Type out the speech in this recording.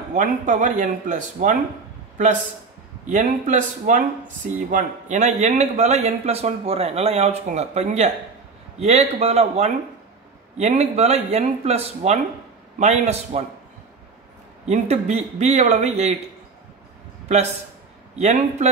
1 power n plus 1 plus n plus 1 C1. ஏன்னா என்னுக்கு பதிலாக n plus 1 போடுறேன், நல்லா ஞாபகம் வச்சுக்கோங்க. இப்போ இங்கே ஏக்கு பதிலாக 1, என்னுக்கு பதிலாக n plus 1 minus 1 into b, b எவ்வளவு? 8 plus n.